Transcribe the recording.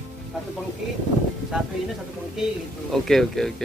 Satu pengki, satu ini satu pengki gitu. Oke.